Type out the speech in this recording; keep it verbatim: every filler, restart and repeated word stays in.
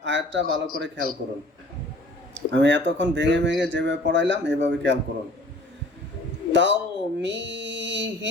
আয়াতটা ভালো করে খেয়াল করুন। আমি এতক্ষণ ভেঙে ভেঙে যেভাবে পড়াইলাম এভাবে খেয়াল করুন। তারমিহিম।